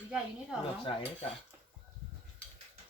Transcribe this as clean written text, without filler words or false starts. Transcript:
ใหญ่อยู่ในท้อง เลือกใส่จ้ะ